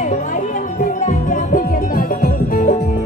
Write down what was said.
आइए हम भी उड़ाएंगे आप ही के अंदाज में।